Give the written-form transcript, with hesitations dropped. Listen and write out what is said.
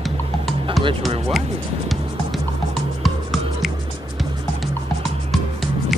That Ridgewood Way.